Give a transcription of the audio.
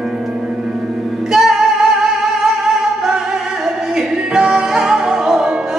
Que me disloca.